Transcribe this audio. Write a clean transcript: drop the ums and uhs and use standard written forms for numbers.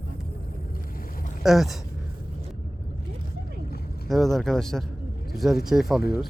Evet. Evet arkadaşlar. Güzel bir keyif alıyoruz.